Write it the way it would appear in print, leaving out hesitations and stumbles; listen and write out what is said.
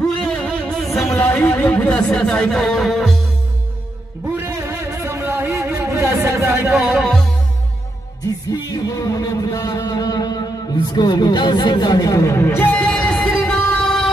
बुरे वक्त समलाई को बुझा सकता है कौन? बुरे वक्त समलाई को बुझा सकता है कौन? जिसकी हो हमें खुदा उसको मिटा सकता है कौन? जय श्री राम।